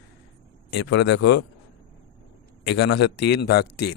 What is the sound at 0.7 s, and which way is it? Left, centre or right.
Speech, left.